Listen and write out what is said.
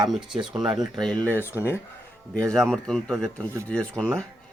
Mix చేసుకున్న వాటిని ట్రైల్లో వేసుకుని బీజామృతంతో విత్తన శుద్ధి చేసుకున్న.